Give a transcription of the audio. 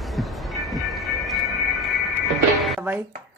Bye.